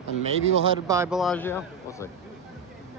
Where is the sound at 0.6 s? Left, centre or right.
Centre.